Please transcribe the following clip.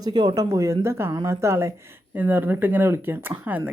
ഓട്ടം പോയി, എന്താ കാണാത്ത ആളെ എന്ന് പറഞ്ഞിട്ട് ഇങ്ങനെ വിളിക്കാം.